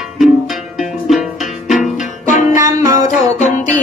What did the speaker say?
Con nam mau thổ công ti.